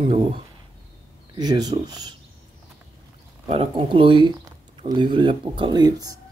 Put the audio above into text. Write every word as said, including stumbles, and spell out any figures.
Senhor Jesus. Para concluir o livro de Apocalipse,